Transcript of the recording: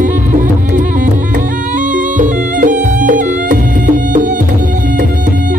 (no speech)